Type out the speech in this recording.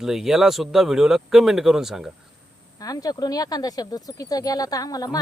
याला सुद्धा व्हिडिओला कमेंट करून सांगा. आमच्याकडून एखादा शब्द चुकीचा गेला तर आम्हाला.